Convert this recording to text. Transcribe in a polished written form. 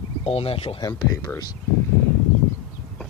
All natural hemp papers.